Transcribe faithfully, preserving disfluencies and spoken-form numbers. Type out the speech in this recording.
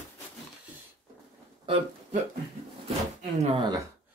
Hop. Voilà.